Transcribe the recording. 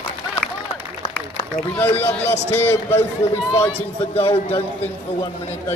There'll be no love lost here. Both will be fighting for gold. Don't think for 1 minute.